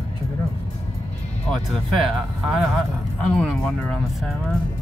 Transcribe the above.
Check it out. Oh, to the fair. I don't want to wander around the fair, man.